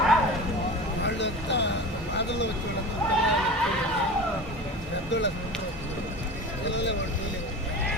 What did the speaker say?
వాళ్ళంతా బాధల్లో వచ్చే వాళ్ళందరూ పిల్లలు, పెద్దోళ్ళు అసలు ఉండరు. పిల్లలే వాళ్ళు.